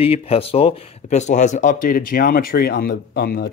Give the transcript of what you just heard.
pistol. The pistol has an updated geometry on the